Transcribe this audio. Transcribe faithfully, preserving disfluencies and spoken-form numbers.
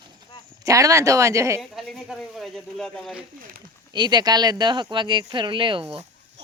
ઝાડવા ધોવા જો હે. ખાલી નહીં કરવી પડે જે દુલ્હા તમારી. ઈ તે કાલે દહક વાગે એક ફેરો લેવો.